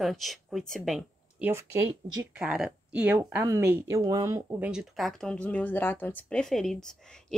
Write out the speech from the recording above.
Cuide-se bem. E eu fiquei de cara. E eu amei. Eu amo o Bendito Cacto, é um dos meus hidratantes preferidos.